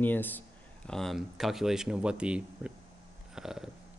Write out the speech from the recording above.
Calculation of what the